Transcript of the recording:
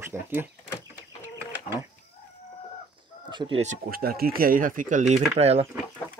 Daqui, né? Deixa eu tirar esse cocho daqui, que aí já fica livre para ela.